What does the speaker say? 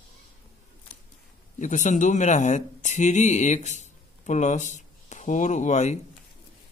Equation 2 मेरा है 3x plus 4y।